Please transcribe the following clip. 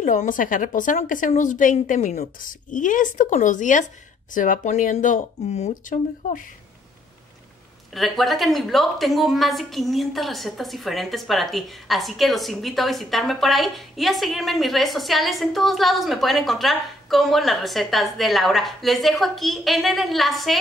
Lo vamos a dejar reposar aunque sea unos 20 minutos. Y esto con los días se va poniendo mucho mejor. Recuerda que en mi blog tengo más de 500 recetas diferentes para ti, así que los invito a visitarme por ahí y a seguirme en mis redes sociales. En todos lados me pueden encontrar como Las Recetas de Laura. Les dejo aquí en el enlace.